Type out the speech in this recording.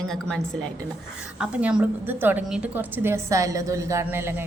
നിങ്ങൾക്ക് മനസ്സിലായിട്ടുണ്ട്. അപ്പം നമ്മൾ ഇത് തുടങ്ങിയിട്ട് കുറച്ച് ദിവസമായല്ലോ, ഇത് ഉദ്ഘാടനം എല്ലാം.